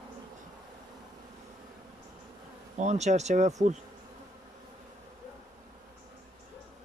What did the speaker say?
10 çerçeve full.